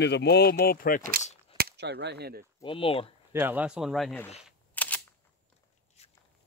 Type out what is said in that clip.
Need more practice. Try right-handed. One more. Yeah, last one right-handed.